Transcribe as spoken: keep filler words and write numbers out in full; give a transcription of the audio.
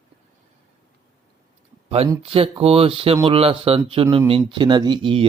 పంచకోశముల సంచును మించినది ఈ.